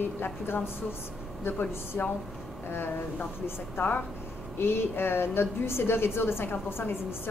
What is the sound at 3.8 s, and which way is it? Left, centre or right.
A woman's voice, left.